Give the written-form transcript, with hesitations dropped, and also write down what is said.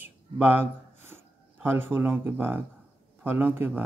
बाग, फल फूलों के बाग, फलों के बाग।